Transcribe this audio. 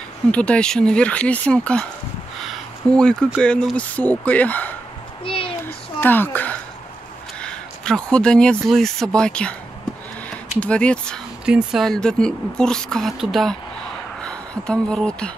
Вон туда еще наверх лесенка. Ой, какая она высокая. Так, прохода нет, злые собаки. Дворец принца Ольденбургского туда, а там ворота.